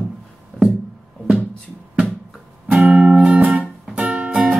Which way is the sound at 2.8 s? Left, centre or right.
Right.